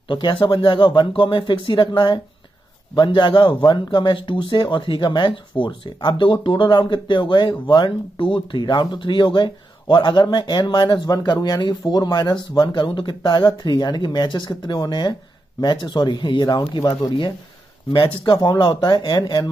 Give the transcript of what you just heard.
तो कैसा बन जाएगा, 1 को हमें फिक्स ही रखना है, बन जाएगा 1 का मैच 2 से और 3 का मैच 4 से। अब देखो टोटल राउंड कितने हो गए, 1 2 3, राउंड तो 3 हो गए। और अगर मैं n - 1 करूं यानी कि 4 - 1 करूं तो कितना आएगा 3, यानी कि मैचेस कितने होने हैं, मैच सॉरी ये राउंड की बात हो रही है, मैचेस का फॉर्मूला होता है n n।